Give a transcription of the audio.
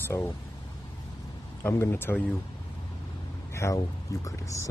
So I'm going to tell you how you could.